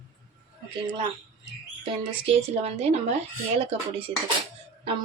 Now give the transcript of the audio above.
ஓகேங்களா? இப்போ இந்த ஸ்டேஜில் வந்து நம்ம ஏலக்காய் பொடி சேர்த்துக்கலாம். நான்.